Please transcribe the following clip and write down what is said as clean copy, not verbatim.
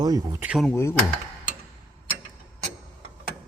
이거 어떻게 하는 거야, 이거?